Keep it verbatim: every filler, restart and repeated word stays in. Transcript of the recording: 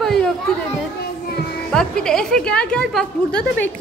Yok treni. Bak bir de Efe gel gel bak burada da bekliyor.